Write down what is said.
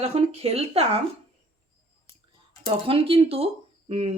যখন খেলতাম তখন কিন্তু।